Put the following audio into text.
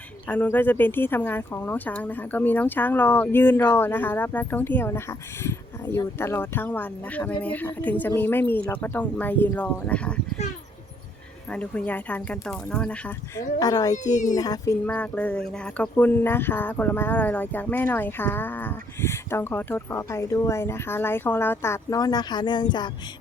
ทางนู้นก็จะเป็นที่ทำงานของน้องช้างนะคะ ก็มีน้องช้างรอยืนรอนะคะ รับนักท่องเที่ยวนะคะ อยู่ตลอดทั้งวันนะคะแม่ๆค่ะ ถึงจะมีไม่มีเราก็ต้องมายืนรอนะคะ มาดูคุณยายทานกันต่อเนาะนะคะ อร่อยจริงนะคะ ฟินมากเลยนะคะ ขอบคุณนะคะ ผลไม้อร่อยๆจากแม่หน่อยค่ะ ต้องขอโทษขออภัยด้วยนะคะไลฟ์ของเราตัดเนาะนะคะ เนื่องจาก